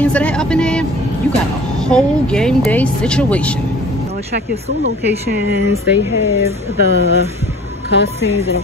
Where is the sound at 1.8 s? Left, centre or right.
Centre.